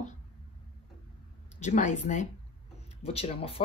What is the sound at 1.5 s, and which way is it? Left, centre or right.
Speech, left.